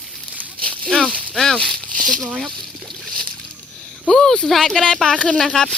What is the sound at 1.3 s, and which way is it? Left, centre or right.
Speech, centre.